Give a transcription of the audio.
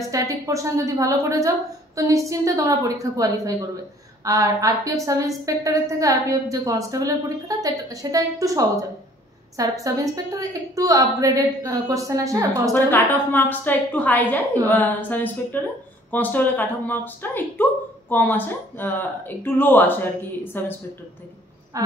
Static portion যদি ভালো করে যাও তো নিশ্চিন্তে তোমরা পরীক্ষা কোয়ালিফাই করবে। আর আরপিএফ সাব ইন্সপেক্টরের থেকে আরপিএফ যে কনস্টেবলের পরীক্ষাটা সেটা একটু সহজ হয়। সাব ইন্সপেক্টরের একটু আপগ্রেডেড কোশ্চেন আসে, আর কাট অফ মার্কসটা একটু হাই যায় সাব ইন্সপেক্টরে, কনস্টেবলের কাট অফ মার্কসটা একটু কম আসে, একটু লো আসে আর কি সাব ইন্সপেক্টর থেকে।